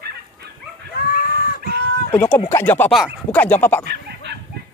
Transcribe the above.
Ko nyo ko buka anjiang, Pak, Pak. Buka anjiang, Pak, Pak.